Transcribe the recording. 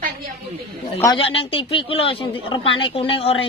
Kaya ning TV ku lho sing rupane kuning orange.